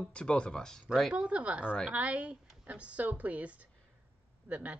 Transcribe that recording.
To both of us, right? To both of us. All right. I am so pleased that Matt